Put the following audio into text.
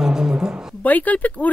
माध्यमबाट। वैकल्पिक।